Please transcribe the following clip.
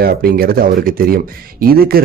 அப்படிங்கிறது அவருக்கு தெரியும். இதுக்கு.